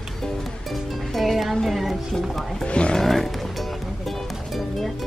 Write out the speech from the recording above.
Okay, I'm gonna choose life. All right.